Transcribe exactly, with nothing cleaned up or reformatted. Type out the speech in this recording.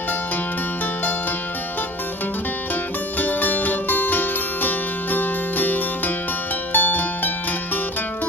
(no speech)